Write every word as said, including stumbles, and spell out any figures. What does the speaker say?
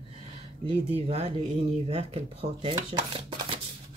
Les divins, l'univers qu'elle protège.